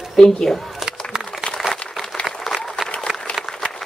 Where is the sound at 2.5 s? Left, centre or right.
Centre.